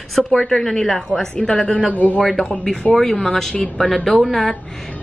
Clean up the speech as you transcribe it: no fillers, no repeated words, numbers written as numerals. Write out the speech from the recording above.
Supporter na nila ako. As in, talagang nag-hoard ako before yung mga shade pa na donut.